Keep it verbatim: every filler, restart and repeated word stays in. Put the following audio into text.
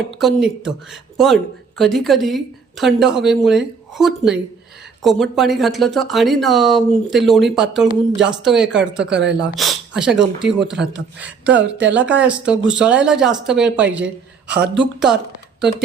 पटकन निघतं. पण कधीकधी थंड हवेमुळे होत नाही. कोमट पाणी घातलं तर आणि न ते लोणी पातळ होऊन जास्त वेळ काढतं करायला. अशा गमती होत राहतात. तर त्याला काय असतं, घुसळायला जास्त वेळ पाहिजे, हात दुखतात तर.